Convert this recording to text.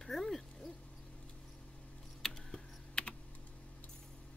Permanently.